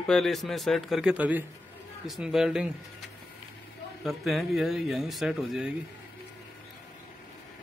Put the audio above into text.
पहले इसमें सेट करके तभी इसमें वेल्डिंग करते हैं कि यह यहीं सेट हो जाएगी।